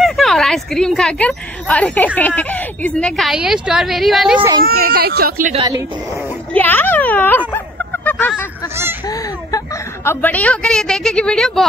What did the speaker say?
और आइसक्रीम खाकर, और इसने खाई है स्ट्रॉबेरी वाली, शंकी ने खाई चॉकलेट वाली। क्या अब बड़ी होकर ये देखेगी वीडियो।